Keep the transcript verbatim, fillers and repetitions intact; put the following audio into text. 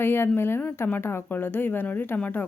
Fry ಆದಮೇಲೆ tomato ಹಾಕ್ಕೊಳ್ಳೋದು. ಇವಾಗ ನೋಡಿ, ಟೊಮಾಟೊ.